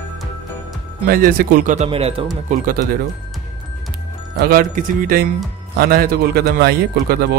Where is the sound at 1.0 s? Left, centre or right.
Right.